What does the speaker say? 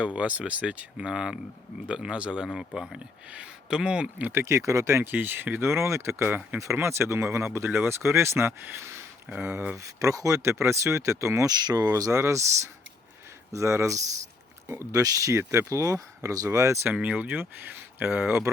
У вас висить на зеленому пагоні. Тому такий коротенький відеоролик, така інформація, думаю, вона буде для вас корисна. Проходьте, працюйте, тому що зараз дощі, тепло, розвивається мілдю.